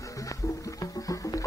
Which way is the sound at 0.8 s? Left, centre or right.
Left.